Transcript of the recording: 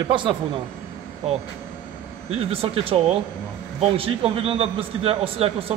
Patrz na Funa. O. Widzisz wysokie czoło, wąsik, on wygląda bez kitu jak osoba.